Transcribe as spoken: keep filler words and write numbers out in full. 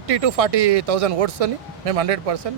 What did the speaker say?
Fifty to forty thousand ఓట్స్తోని మేము hundred percent.